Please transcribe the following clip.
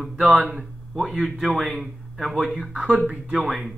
Done, what you're doing, and what you could be doing.